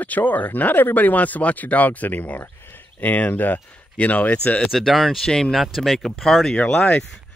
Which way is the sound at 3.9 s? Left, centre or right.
Left.